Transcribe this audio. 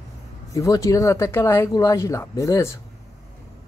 E vou tirando até aquela regulagem lá, beleza?